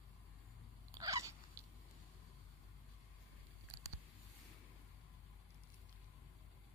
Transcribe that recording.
(no speech)